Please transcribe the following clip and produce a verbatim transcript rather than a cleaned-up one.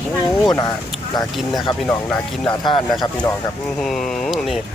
โอ้น่าน่ากินนะครับพี่น้องน่ากินน่าทานนะครับพี่น้องครับอือหือนี่